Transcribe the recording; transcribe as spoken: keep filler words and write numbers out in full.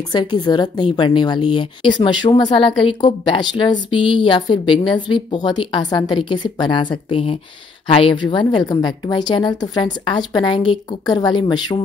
Mixer की ज़रूरत नहीं पड़ने वाली है। इस मशरूम मसाला करी को बैचलर्स भी या फिर बिगनर्स भी बहुत ही आसान तरीके से बना सकते हैं। Hi everyone, welcome back to my channel. तो फ्रेंड्स, आज बनाएंगे कुकर वाले मशरूम।